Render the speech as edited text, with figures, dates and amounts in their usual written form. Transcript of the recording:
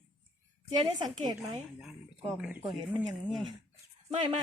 เจ๊ได้สังเกตไหม ก็เห็นมันอย่างเงี้ย ไม่ไม่